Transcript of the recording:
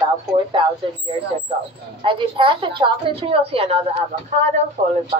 About 4,000 years ago. As you pass the chocolate tree, you'll see another avocado followed by